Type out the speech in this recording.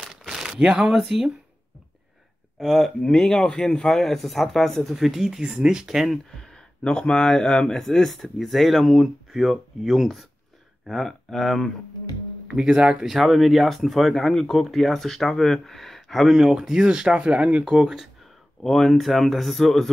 Hier haben wir sie. Mega auf jeden Fall. Also es hat was. Also für die, die es nicht kennen, nochmal, es ist wie Sailor Moon für Jungs. Ja, wie gesagt, ich habe mir die ersten Folgen angeguckt, die erste Staffel, habe mir auch diese Staffel angeguckt und das ist so.